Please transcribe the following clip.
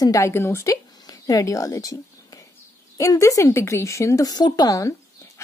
In diagnostic radiology. In this integration, the photon